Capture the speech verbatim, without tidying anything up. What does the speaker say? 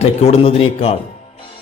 ഒറ്റയ്ക്കോടുന്നതിനേക്കാൾ.